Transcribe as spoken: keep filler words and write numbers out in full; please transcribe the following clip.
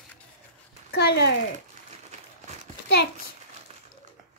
Color. Touch.